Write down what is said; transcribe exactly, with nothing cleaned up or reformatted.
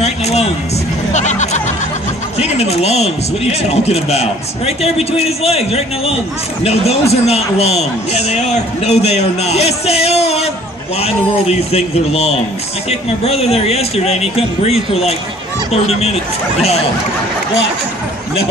Right in the lungs. Kick him in the lungs? What are you Yeah. talking about? Right there between his legs, right in the lungs. No, those are not lungs. Yeah, they are. No, they are not. Yes, they are. Why in the world do you think they're lungs? I kicked my brother there yesterday, and he couldn't breathe for like thirty minutes. No. Watch. No.